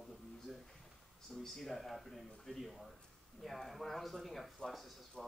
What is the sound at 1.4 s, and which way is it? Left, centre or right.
Speech, centre.